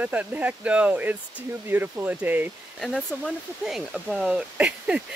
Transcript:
I thought, heck no, it's too beautiful a day. And that's the wonderful thing about